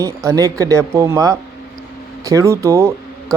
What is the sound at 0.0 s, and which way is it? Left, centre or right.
Speech, centre.